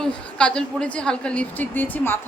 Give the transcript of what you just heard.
কাজল পরেছি, হালকা লিপস্টিক দিয়েছি, মাথা।